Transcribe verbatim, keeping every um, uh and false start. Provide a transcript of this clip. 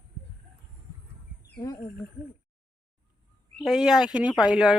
এইয়া এইখিনি পাৰিলোঁ আৰু।